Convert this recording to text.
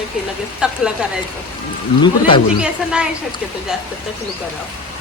की लगेच टकलं करायचं. मी कुठं काय बोललो? मुलींची केस नाही शक्यतो जास्त टकलू करावं.